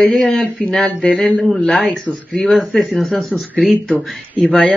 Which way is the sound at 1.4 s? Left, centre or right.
Centre.